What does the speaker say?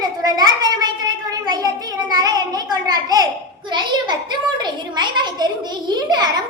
துறந்தார் பெருமை துறைக்கூறின் வையத்து இறந்தார என்னை கொன்றாற்று. குறள் 23. இருமை வகை தெரிந்து ஈண்டு அறம்.